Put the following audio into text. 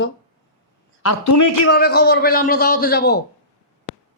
আর তুমি কিভাবে খবর পেলে আমরা দাওয়াতে যাব?